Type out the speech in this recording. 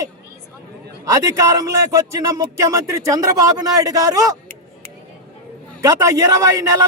అధికారంలోకి వచ్చిన ముఖ్యమంత్రి చంద్రబాబు నాయుడు గారు గత 20 నెలల.